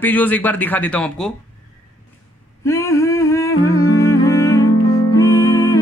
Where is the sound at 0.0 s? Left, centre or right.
Centre.